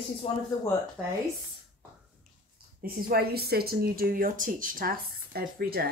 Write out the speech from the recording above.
This is one of the work bays. This is where you sit and you do your TeachTasks every day.